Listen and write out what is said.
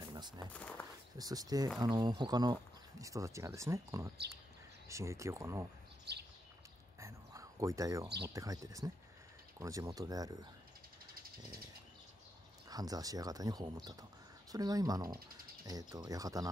りますね。そして他の人たちがですね、この重清子のご遺体を持って帰ってですね、この地元である、半沢市館に葬ったと。それが今の、館の。